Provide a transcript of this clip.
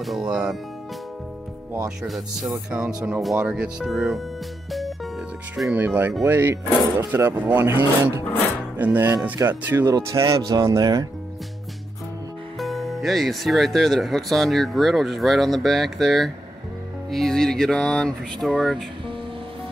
Little washer that's silicone so no water gets through. It is extremely lightweight. I lift it up with one hand, and then it's got two little tabs on there. Yeah, you can see right there that it hooks onto your griddle just right on the back there. Easy to get on for storage.